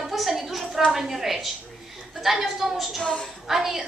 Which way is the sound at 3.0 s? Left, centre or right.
Left.